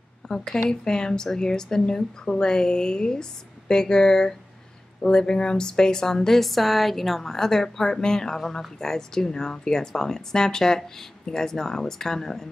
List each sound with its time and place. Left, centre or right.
0.3 s speech: centre